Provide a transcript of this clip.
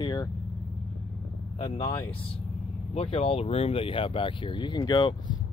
Here, a nice look at all the room that you have back here. You can go.